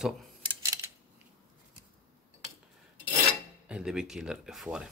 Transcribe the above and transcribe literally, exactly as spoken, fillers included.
E il debris killer è fuori.